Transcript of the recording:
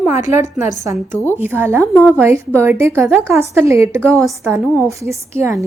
మాట్లాడుతున్నారు సంతు. ఇవాళ మా వైఫ్ బర్త్డే కదా, కాస్త లేట్ గా వస్తాను ఆఫీస్ కి అని.